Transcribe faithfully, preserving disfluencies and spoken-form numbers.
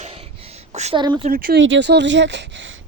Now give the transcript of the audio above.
Kuşlarımızın uçum videosu olacak.